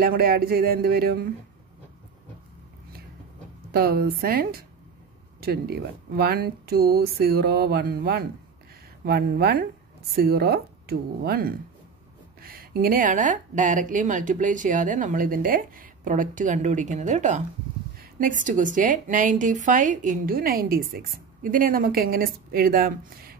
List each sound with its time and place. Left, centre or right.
0.0 s a woman's voice: right
3.7 s a woman's voice: right